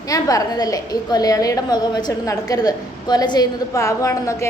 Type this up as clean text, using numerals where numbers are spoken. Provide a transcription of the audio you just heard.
ഞാൻ പറഞ്ഞതല്ലേ ഈ കൊലയാളിയുടെ മുഖം വെച്ചുകൊണ്ട് നടക്കരുത്, കൊല ചെയ്യുന്നത് പാപമാണെന്നൊക്കെ.